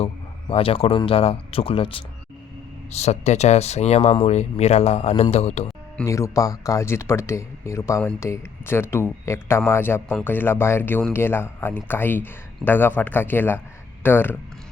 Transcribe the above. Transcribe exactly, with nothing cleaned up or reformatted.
माझ्याकडून जरा चुकलंच. सत्याच्या या संयमामुळे मीराला आनंद होतो. निरूपा काळजीत पडते. निरूपा म्हणते, जर तू एकटा माझ्या पंकजला बाहेर घेऊन गेला आणि काही दगाफटका केला तर?